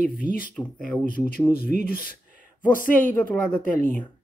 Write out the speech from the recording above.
Visto os últimos vídeos. Você aí do outro lado da telinha,